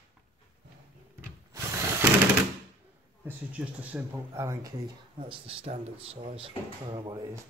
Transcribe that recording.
This is just a simple Allen key. That's the standard size. I don't know what it is,